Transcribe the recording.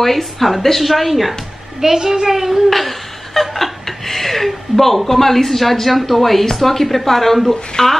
Fala, deixa o joinha. Deixa o joinha. Bom, como a Alice já adiantou aí, estou aqui preparando a